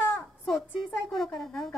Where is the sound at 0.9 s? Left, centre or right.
Centre.